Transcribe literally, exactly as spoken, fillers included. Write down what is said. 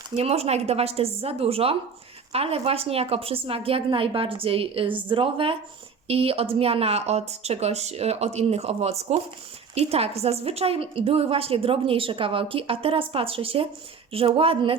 Nie można ich dawać też za dużo, ale właśnie jako przysmak jak najbardziej zdrowe i odmiana od czegoś, od innych owocków. I tak, zazwyczaj były właśnie drobniejsze kawałki, a teraz patrzę się, że ładne.